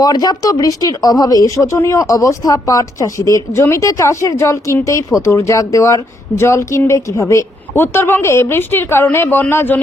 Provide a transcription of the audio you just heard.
পর্যাপ্ত বৃষ্টির অভাবে শোচনীয় অবস্থা পাট চাষিদের। জমিতে চাষের জল কিনতেই ফতুর, জাগ দেওয়ার জল কিনবে কিভাবে? উত্তরবঙ্গে বৃষ্টির কারণে বন্যা।